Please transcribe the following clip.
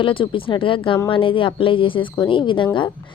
చూపించినట్టుగా గమ్ అనేది అప్లై చేసేసుకొని ఈ విధంగా.